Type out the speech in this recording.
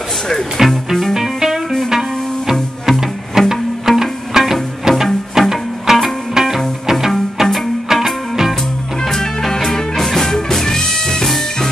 Say.